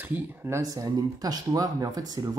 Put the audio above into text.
Là, c'est une tache noire, mais en fait, c'est le